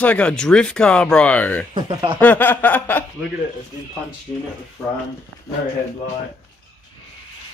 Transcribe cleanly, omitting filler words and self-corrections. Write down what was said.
Like a drift car, bro. Look at it, it's been punched in at the front, no headlight.